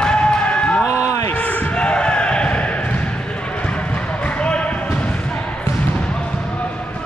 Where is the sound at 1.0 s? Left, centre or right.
Left.